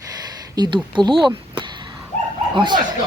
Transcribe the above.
Йду полом. Ось.